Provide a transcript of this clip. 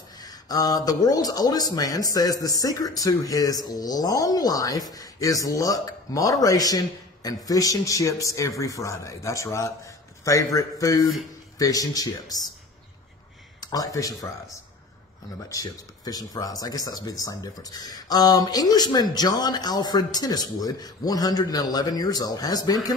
The world's oldest man says the secret to his long life is luck, moderation, and fish and chips every Friday. That's right. Favorite food, fish and chips. I like fish and fries. I don't know about chips, but fish and fries. I guess that's be the same difference. Englishman John Alfred Tenniswood, 111 years old, has been